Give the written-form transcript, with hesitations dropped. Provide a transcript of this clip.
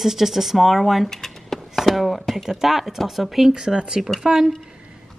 This is just a smaller one. So I picked up that. It's also pink, so that's super fun.